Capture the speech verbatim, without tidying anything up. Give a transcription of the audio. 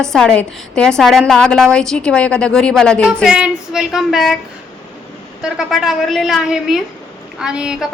साड्या आहेत, तर या साड्यांना आग लावायची किंवा एखाद्या गरीबाला द्यायची. Friends, welcome back. तर कपाट आवरलेलं आहे मी आणि कपाट.